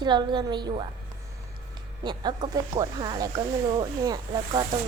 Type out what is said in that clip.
ที่เราเลื่อนไว้อยู่อะ เนี่ยแล้วก็ไปกดหาอะไรก็ไม่รู้เนี่ย แล้วก็ตรง